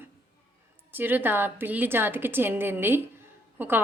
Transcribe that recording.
చిరుత పిల్లి జాతికి చెందింది. ఒక.